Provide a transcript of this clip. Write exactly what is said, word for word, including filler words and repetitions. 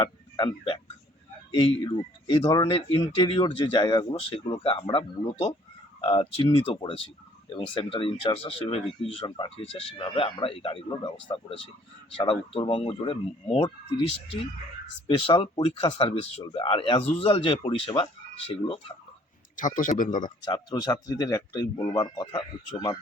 And back এই root, এই ধরনের ইন্টেরিয়র যে জায়গাগুলো, সেগুলোকে আমরা মূলত আহ, চিহ্নিত করেছি এবং সেন্টার ইনচার্জরা সেভাবে রিকুইজিশন পাঠিয়েছে, সেভাবে আমরা এই গাড়িগুলোর ব্যবস্থা করেছি। সারা উত্তরবঙ্গ জুড়ে মোট তিরিশটি স্পেশাল পরীক্ষা সার্ভিস চলবে, আর অ্যাজ ইউজুয়াল যে পরিষেবা সেগুলো থাকবে। ছাত্র ছাত্রীদের দাদা। ছাত্রছাত্রীদের একটাই বলবার কথা, উচ্চ মাধ্যমিক।